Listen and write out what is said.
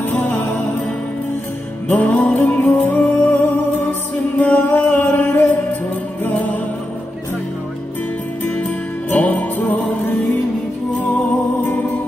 너는 무슨 말을 했던가? 어떤 의미도.